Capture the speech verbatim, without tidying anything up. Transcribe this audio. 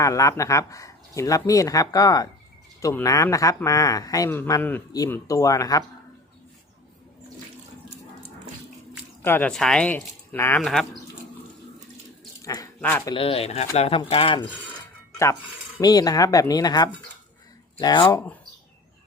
รับนะครับ หินลับมีดนะครับ ก็ จุ่มน้ำนะครับมาให้มันอิ่มตัวนะครับ ก็จะใช้น้ำนะครับ อ่ะราดไปเลยนะครับ เราทำการ จับมีดนะครับแบบนี้นะครับ แล้ว